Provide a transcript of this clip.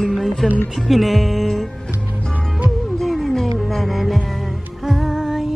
Ben senin tipine.